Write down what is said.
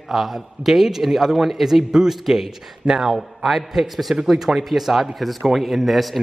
gauge and the other one is a boost gauge. Now, I picked specifically 20 PSI because it's going in this and